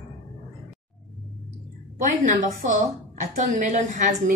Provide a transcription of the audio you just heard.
Point number 4, a thorn melon has many